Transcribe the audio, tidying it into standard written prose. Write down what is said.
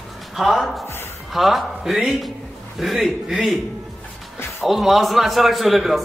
Ha. Ha. Ri. Ri. Ri. Oğlum ağzını açarak söyle biraz.